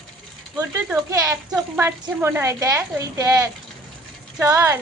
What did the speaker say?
গুড্ডু তোকে এক চোখ মারছে মনে হয়, দেখ ওই দেখ, চল।